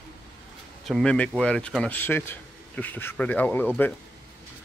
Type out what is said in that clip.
to mimic where it's going to sit, just to spread it out a little bit.